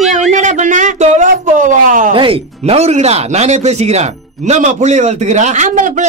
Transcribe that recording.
என்னடா பண்ண? தொலை போவா. டேய் நவருங்கடா, நானே பேசிக்கிறேன். என்னம்மா புள்ளைய வளர்த்துக்கிறா? ஆம்பளை புள்ள.